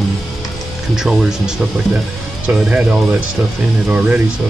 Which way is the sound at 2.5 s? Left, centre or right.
Centre.